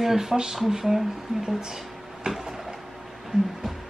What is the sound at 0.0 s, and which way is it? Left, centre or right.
Speech, centre.